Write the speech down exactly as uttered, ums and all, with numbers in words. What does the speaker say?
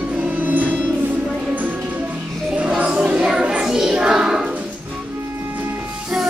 Les temps sont bien fatigants.